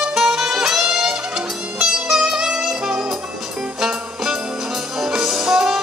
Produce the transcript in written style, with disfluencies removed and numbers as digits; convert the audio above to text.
(no speech)